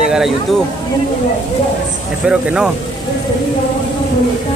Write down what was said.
Llegar a YouTube. Espero que no.